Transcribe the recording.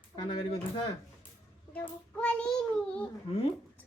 কান্নাকাটি করতেছে? হুম।